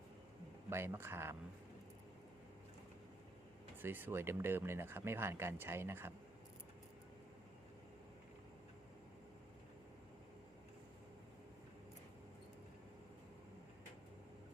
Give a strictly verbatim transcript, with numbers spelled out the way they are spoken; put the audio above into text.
ใบมะขาม สวยๆเดิมๆเลยนะครับ ไม่ผ่านการใช้นะครับ